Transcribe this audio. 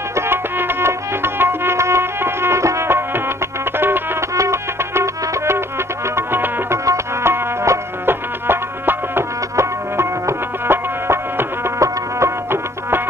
(no speech)